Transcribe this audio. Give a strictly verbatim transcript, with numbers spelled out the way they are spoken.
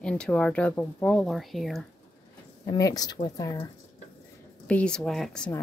into our double boiler here and mixed with our beeswax and our